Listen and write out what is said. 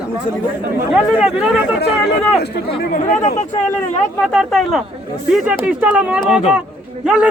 ಎಲ್ಲಿದೆ ವಿರೋಧ ಪಕ್ಷ? ಎಲ್ಲಿದೆ ವಿರೋಧ ಪಕ್ಷ? ಎಲ್ಲಿದೆ? ಯಾಕೆ ಮಾತಾಡ್ತಾ ಇಲ್ಲ? ಬಿಜೆಪಿ ಇಷ್ಟೆಲ್ಲ ಮಾಡುವಾಗ ಎಲ್ಲಿ?